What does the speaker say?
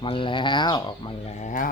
มาแล้วออกมาแล้ว